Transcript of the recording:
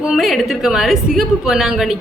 எப்பவுமே எடுத்திருக்க மாதிரி சிகப்பு பொன்னாங்கண்ணி.